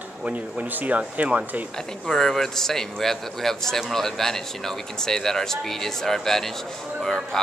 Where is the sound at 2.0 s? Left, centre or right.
Centre.